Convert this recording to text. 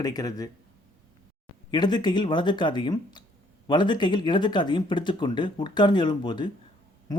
கிடைக்கிறது. இடது கையில் வலது காதையும் வலது கையில் இடது காதையும் பிடித்துக்கொண்டு உட்கார்ந்து எழும்போது.